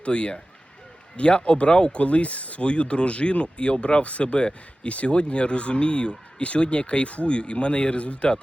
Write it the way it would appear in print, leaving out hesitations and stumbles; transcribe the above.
Хто я. Я обрав колись свою дружину і обрав себе. І сьогодні я розумію, і сьогодні я кайфую, і в мене є результат.